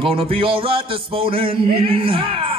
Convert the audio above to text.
Gonna be all right this morning.